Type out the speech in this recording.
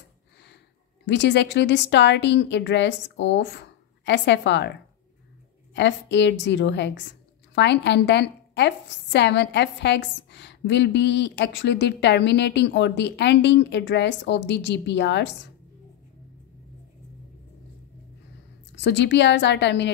which is actually the starting address of SFR, F80 hex. Fine, and then F7F hex will be actually the terminating or the ending address of the GPRs. So GPRs are terminated.